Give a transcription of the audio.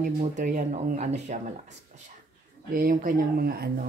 Mutter yan noong ano siya, malakas pa siya. Yan yung kanyang mga ano.